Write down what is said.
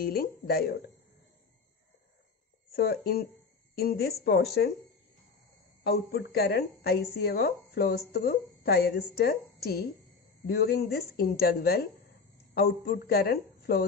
Diode. So in this portion, output current I0 flows through thyristor T. During this interval, output current flows